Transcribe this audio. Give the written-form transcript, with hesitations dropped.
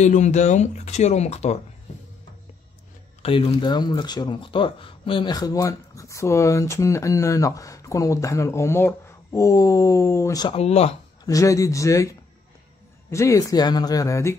قليل مداوم ولا كثير ومقطوع، قليل مداوم ولا كثير ومقطوع. المهم اخوان، نتمنى اننا نكون وضحنا الأمور، وان شاء الله الجديد جاي سلعه من غير هذه.